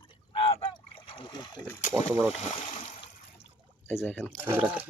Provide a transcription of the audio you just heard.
কত বড় ঠাড়া। এই যে দেখেন বন্ধুরা।